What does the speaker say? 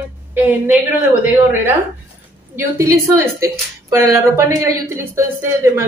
Negro de Bodega Aurrera. Yo utilizo este. Para la ropa negra yo utilizo este de.